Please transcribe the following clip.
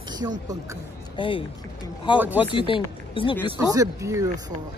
Hey, what do you think? Isn't it beautiful? Is it beautiful?